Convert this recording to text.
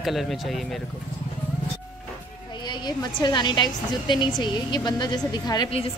Colour में चाहिए मेरे को। भैया ये मच्छरदानी टाइप्स जूते नहीं चाहिए, ये बंदा जैसे दिखा रहा है, प्लीज़।